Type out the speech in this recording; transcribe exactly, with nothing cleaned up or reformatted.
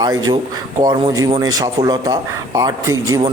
আয়োজক, কর্মজীবনে সফলতা, আর্থিক জীবনে।